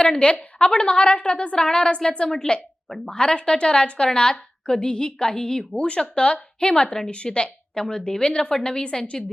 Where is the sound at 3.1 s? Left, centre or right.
Left.